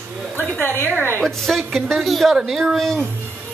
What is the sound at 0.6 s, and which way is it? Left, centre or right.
Speech, left.